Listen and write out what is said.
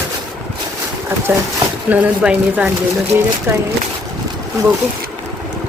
अच्छा, ननदबाईनेच आणलेलं. ह्याच्यात काय आहे बघू.